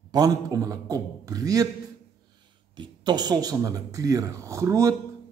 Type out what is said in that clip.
Band om hulle kop breed, die tossels aan hulle klere groot.